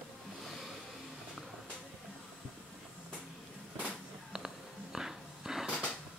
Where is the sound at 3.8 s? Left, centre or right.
Centre.